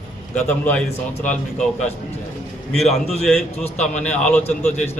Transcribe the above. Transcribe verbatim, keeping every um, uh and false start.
గతంలో ఐదు సంవత్సరాలు మీకు అవకాశం ఇచ్చారు. మీరు అందు చూస్తామనే ఆలోచనతో చేసిన.